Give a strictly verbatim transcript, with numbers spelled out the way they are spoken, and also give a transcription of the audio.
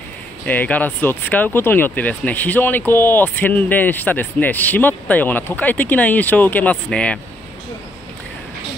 えー、ガラスを使うことによってですね、非常にこう洗練したですね、締まったような都会的な印象を受けますね。